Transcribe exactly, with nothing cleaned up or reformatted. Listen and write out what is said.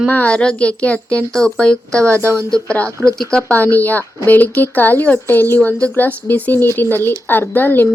ನಮ್ಮ ಆರೋಗ್ಯಕ್ಕೆ ಅತ್ಯಂತ ಉಪಯುಕ್ತವಾದ ಒಂದು ಪ್ರಾಕೃತಿಕ ಪಾನೀಯ. ಬೆಳಿಗ್ಗೆ ಖಾಲಿ ಹೊಟ್ಟೆಯಲ್ಲಿ ಒಂದು ಗ್ಲಾಸ್ ಬಿಸಿ ನೀರಿನಲ್ಲಿ ಅರ್ಧ ಲಿಂಬೆ.